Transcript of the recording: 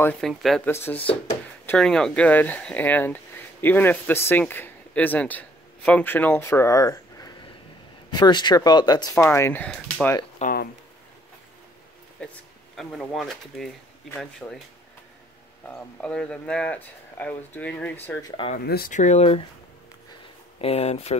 I think that this is turning out good, and even if the sink isn't functional for our first trip out, that's fine, but I'm going to want it to be eventually. Other than that, I was doing research on this trailer, and for